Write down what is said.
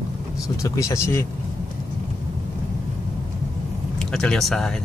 ศูนย์ฝึกวิชาชีพ ก็จะเลี้ยวซ้าย